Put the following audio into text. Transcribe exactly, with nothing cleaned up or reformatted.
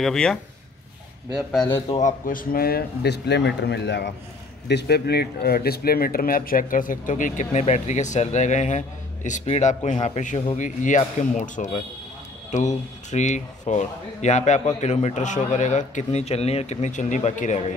भैया भैया पहले तो आपको इसमें डिस्प्ले मीटर मिल जाएगा। Display display metre में आप चेक कर सकते हो कि कितने बैटरी के सेल रह गए हैं। स्पीड आपको यहाँ पे शो होगी। ये आपके मोड्स हो गए to three four. यहाँ पे आपका किलोमीटर शो करेगा कितनी चलनी है और कितनी चलनी बाकी रह गई।